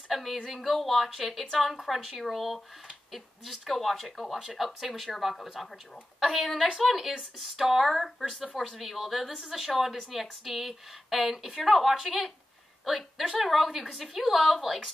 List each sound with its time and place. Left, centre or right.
0.1 s speech: centre
1.4 s a woman's voice: centre
1.7 s a woman's voice: centre